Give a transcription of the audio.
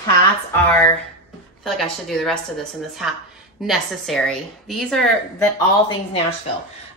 Hats are, I feel like I should do the rest of this in this hat, necessary. These are all things Nashville.